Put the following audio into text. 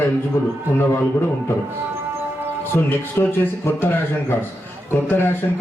Eligible ఉన్న వాళ్ళు కూడా ఉంటారు. సో నెక్స్ట్ వచ్చేసి కొత్త రేషన్ కార్డ్స్. కొత్త రేషన్.